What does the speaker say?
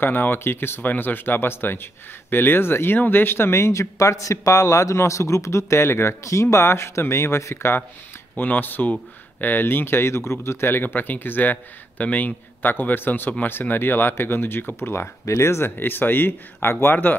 Canal aqui, que isso vai nos ajudar bastante. Beleza? E não deixe também de participar lá do nosso grupo do Telegram. Aqui embaixo também vai ficar o nosso link aí do grupo do Telegram para quem quiser também estar conversando sobre marcenaria lá, pegando dica por lá. Beleza? É isso aí. Aguarda.